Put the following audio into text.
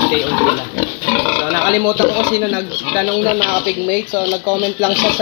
Day old nila. So nakalimutan ko kung sino nagtanong na, mga kapigmate. So nag-comment lang siya sa